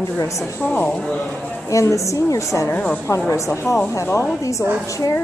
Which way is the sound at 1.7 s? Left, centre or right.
Left.